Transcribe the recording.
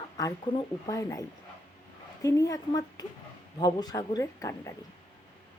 আর কোনো উপায় নাই। তিনি একমাত্র ভবসাগরের কাণ্ডারি।